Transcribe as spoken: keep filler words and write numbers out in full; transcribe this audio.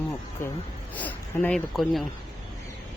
மொக்கு. ஆனால் இது கொஞ்சம்.